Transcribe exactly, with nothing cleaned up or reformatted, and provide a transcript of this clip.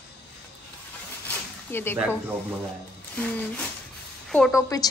ये देखो। बैकड्रॉप मंगाया। हम्म फोटो पीछे।